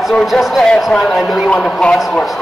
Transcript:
So we're just about out of time, and I know you want to vlog sports.